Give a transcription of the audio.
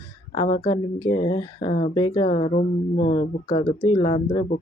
ಆವಾಗ ನಿಮಗೆ ಬೇಗ ರೂಮ್ ಬುಕ್ ಆಗುತ್ತೆ, ಇಲ್ಲಾಂದರೆ ಬುಕ್.